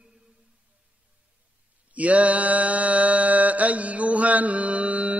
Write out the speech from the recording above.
يا أيها.